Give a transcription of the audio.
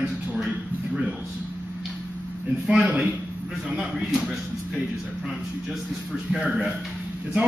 Transitory thrills. And finally, I'm not reading the rest of these pages, I promise you, just this first paragraph. It's